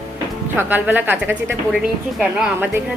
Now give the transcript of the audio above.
সকালবেলা কাছাকাছিটা করে নিয়েছি, কেন আমাদের এখানে।